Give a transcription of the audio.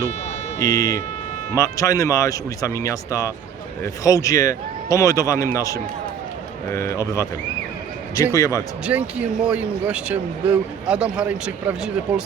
I czarny marsz ulicami miasta w hołdzie pomordowanym naszym obywatelom. Dziękuję bardzo. Dzięki. Moim gościem był Adam Hareńczyk, prawdziwy polski.